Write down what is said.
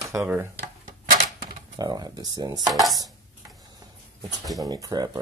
Cover. I don't have this in, so it's giving me crap.